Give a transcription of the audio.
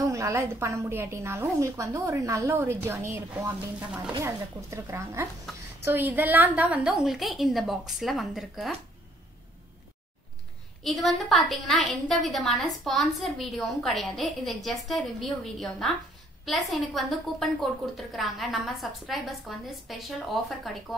உங்களால் இது பண்ண முடியாட்டினாலும் உங்களுக்கு வந்து ஒரு நல்ல ஒரு ஜேர்னி இருக்கும் அப்படின்ற மாதிரி அதில் கொடுத்துருக்குறாங்க. ஸோ இதெல்லாம் தான் வந்து உங்களுக்கு இந்த பாக்ஸில் வந்திருக்கு. இது வந்து பார்த்தீங்கன்னா எந்த விதமான ஸ்பான்சர் வீடியோவும் கிடையாது. இது just a review video தான். ப்ளஸ் எனக்கு வந்து கூப்பன் கோட் கொடுத்துருக்குறாங்க. நம்ம சப்ஸ்கிரைபர்ஸ்க்கு வந்து ஸ்பெஷல் ஆஃபர் கிடைக்கும்.